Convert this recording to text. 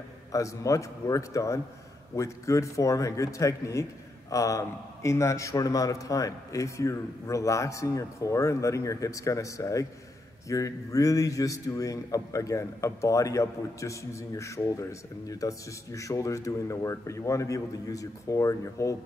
As much work done with good form and good technique in that short amount of time. If you're relaxing your core and letting your hips kind of sag, you're really just doing, again, a body up with just using your shoulders, and that's just your shoulders doing the work. But you want to be able to use your core and your whole